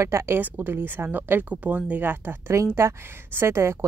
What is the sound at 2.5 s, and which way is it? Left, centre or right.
A woman's voice, right.